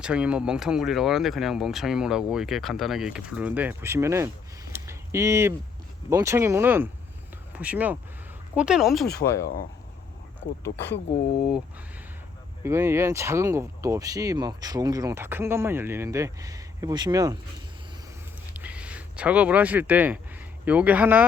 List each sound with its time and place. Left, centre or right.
0.0 s speech: centre
9.4 s speech: left
10.4 s speech: left
12.6 s speech: centre
18.5 s a sound: centre
20.7 s speech: centre